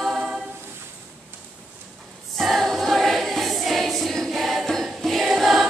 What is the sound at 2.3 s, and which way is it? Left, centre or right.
Choir, centre.